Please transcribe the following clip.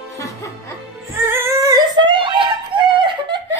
最悪。